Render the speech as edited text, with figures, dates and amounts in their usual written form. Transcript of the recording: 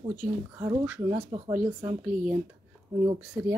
Очень хороший, у нас похвалил сам клиент. У него псориаз.